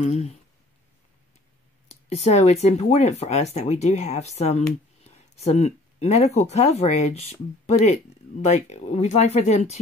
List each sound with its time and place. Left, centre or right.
0.0 s speech: left
1.9 s speech: left